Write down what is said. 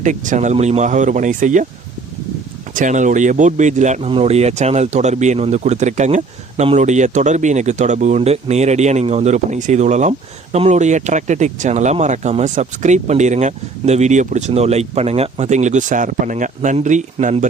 Tech channel மூலியமாக விற்பனை செய்ய சேனலுடைய போர்ட் பேஜில் நம்மளுடைய சேனல் தொடர்பு எண் வந்து கொடுத்துருக்காங்க. நம்மளுடைய தொடர்பு எனக்கு தொடர்பு கொண்டு நேரடியாக நீங்கள் வந்து விற்பனை செய்து கொள்ளலாம். நம்மளுடைய டிராக்டர்டெக் சேனலை மறக்காமல் சப்ஸ்கிரைப் பண்ணிடுங்க. இந்த வீடியோ பிடிச்சிருந்தோ லைக் பண்ணுங்கள், மற்றவங்களுக்கு ஷேர் பண்ணுங்கள். நன்றி நண்பர்.